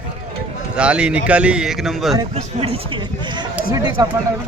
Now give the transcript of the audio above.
झाली निकाली एक नंबर.